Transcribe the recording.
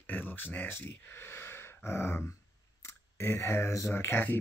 It looks nasty. It has Kathy